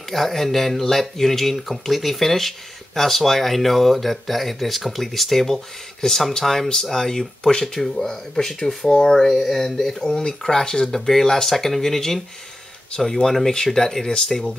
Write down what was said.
And then let Unigine completely finish. That's why I know that it is completely stable, because sometimes you push it too far and it only crashes at the very last second of Unigine. So you want to make sure that it is stable.